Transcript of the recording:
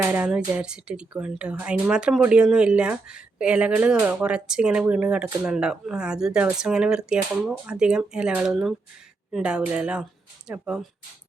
വരാമെന്ന് വിചാരിച്ചിട്ടിരിക്കുവാണ് കേട്ടോ. അതിന് മാത്രം പൊടിയൊന്നുമില്ല. ഇലകൾ കുറച്ചിങ്ങനെ വീണ് കിടക്കുന്നുണ്ടാവും. അത് ദിവസം ഇങ്ങനെ വൃത്തിയാക്കുമ്പോൾ അധികം ഇലകളൊന്നും ഉണ്ടാവില്ലല്ലോ. അപ്പം.